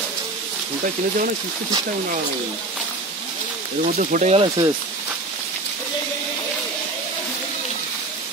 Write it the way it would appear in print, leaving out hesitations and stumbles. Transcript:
ফোনটা কিনেছে মানে কিছু ঠিকঠাক না, এর মধ্যে ফুটে গেল শেষ।